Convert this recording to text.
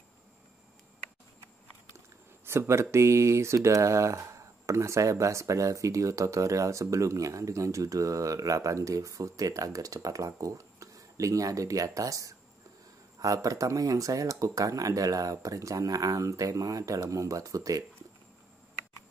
Seperti sudah pernah saya bahas pada video tutorial sebelumnya dengan judul 8 tips footage agar cepat laku. Linknya ada di atas. Hal pertama yang saya lakukan adalah perencanaan tema dalam membuat footage.